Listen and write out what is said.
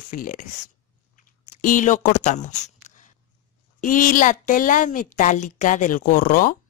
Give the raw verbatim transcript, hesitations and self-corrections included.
Alfileres. Y lo cortamos. Y la tela metálica del gorro.